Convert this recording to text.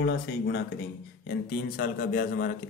से ही गुणा करेंगे, यानी 3 साल का ब्याज हमारा कितना।